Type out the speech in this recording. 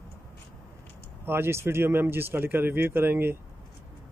आज इस वीडियो में हम जिस गाड़ी का रिव्यू करेंगे।